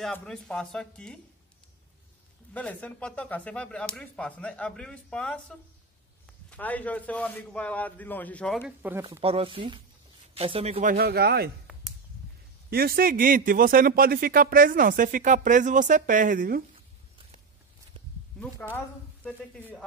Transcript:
Abre um espaço aqui. Beleza, você não pode tocar, você vai abrir o espaço, né? Abrir o espaço. Aí seu amigo vai lá de longe, joga. Por exemplo, parou aqui. Aí seu amigo vai jogar aí. E o seguinte, você não pode ficar preso não. Se você ficar preso, você perde, viu? No caso, você tem que